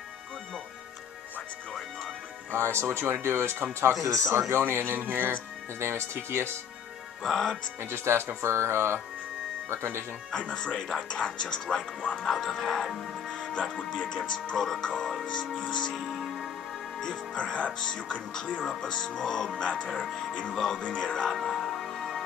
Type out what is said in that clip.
Good morning. What's going on with you? Alright, so what you want to do is come talk to this Argonian in here. His name is Teekeeus. What? And just ask him for recommendation. I'm afraid I can't just write one out of hand. That would be against protocols, you see. If perhaps you can clear up a small matter involving Earana.